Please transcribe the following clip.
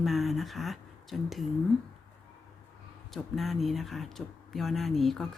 มานะคะ จนถึง จบหน้านี้นะคะ จบย่อหน้านี้ก็